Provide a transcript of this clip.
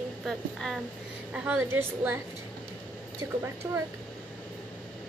But my father just left to go back to work.